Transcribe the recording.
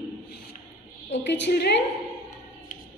Okay, children.